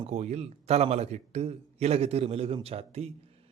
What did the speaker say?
கோயில் தலமலகிட்டு இலகு திருமெழுகும் சாத்தி.